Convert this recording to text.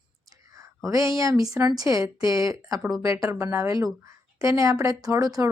હવે અહીંયા મિશ્રણ છે તે આપણું બેટર બનાવેલું તેને આપણે થોડું થોડું.